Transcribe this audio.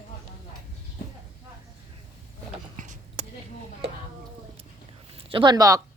ซุมเพิ่นบอก